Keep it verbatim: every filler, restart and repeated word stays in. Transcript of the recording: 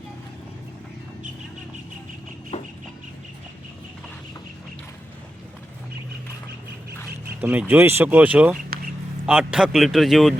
તમે જોઈ શકો છો, આઠક લીટર જેવું.